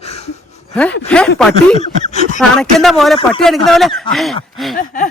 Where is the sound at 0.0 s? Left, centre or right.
Centre.